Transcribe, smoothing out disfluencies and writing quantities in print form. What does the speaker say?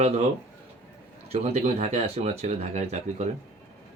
সেখান থেকে উনি ঢাকায় আসে, ওনার ছেলে ঢাকায় চাকরি করেন।